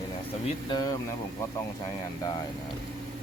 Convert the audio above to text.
นะสวิตช์เดิมนะผมก็ต้องใช้งานได้นะครับ